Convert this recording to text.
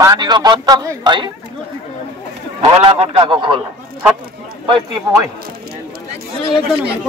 पानीको बोतल है, भोला गुटकाको खोल सबै टिपौँ है।